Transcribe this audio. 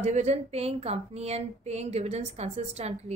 Dividend paying company and paying dividends consistently.